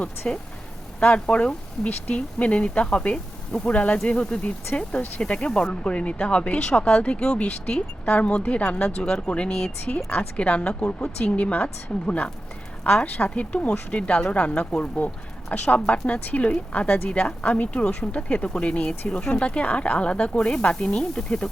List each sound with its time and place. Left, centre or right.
0.2 s speech: left
10.1 s speech: left